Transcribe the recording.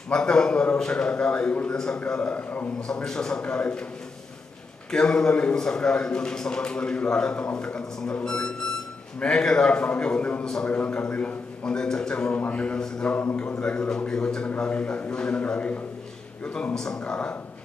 ಮತ್ತೆ 1.5 ವರ್ಷಗಳ ಕಾಲ ಇವ್ರದ್ದೇ ಸರ್ಕಾರ, ಸಮ್ಮಿಶ್ರ ಸರ್ಕಾರ ಇತ್ತು. ಕೇಂದ್ರದಲ್ಲಿ ಇವರು ಸರ್ಕಾರ ಇದ್ದಂಥ ಸಂದರ್ಭದಲ್ಲಿ, ಇವರು ಆಡಳಿತ ಮಾಡ್ತಕ್ಕಂಥ ಸಂದರ್ಭದಲ್ಲಿ ಮೇಕೆದಾಟಿನ ಬಗ್ಗೆ ಒಂದೇ ಒಂದು ಸಭೆಗಳನ್ನು ಕರೆದಿಲ್ಲ, ಒಂದೇ ಚರ್ಚೆಗಳು ಮಾಡಲಿಲ್ಲ. ಸಿದ್ದರಾಮಯ್ಯ ಮುಖ್ಯಮಂತ್ರಿ ಆಗಿದ್ದರ ಬಗ್ಗೆ ಯೋಚನೆಗಳಾಗಲಿಲ್ಲ, ಯೋಜನೆಗಳಾಗಲಿಲ್ಲ. ಇವತ್ತು ನಮ್ಮ ಸರ್ಕಾರ.